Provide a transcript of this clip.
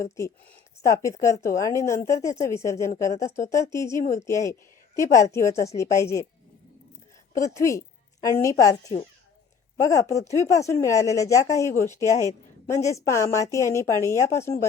मूर्ती स्थापित करतो आणि नंतर त्याचं विसर्जन करत असतो, तर ती जी मूर्ती आहे ती पार्थिवच असली पाहिजे. पृथ्वी आणि पार्थिव. बघा, पृथ्वीपासून मिळालेल्या ज्या काही गोष्टी आहेत, म्हणजेच माती आणि पाणी यापासून.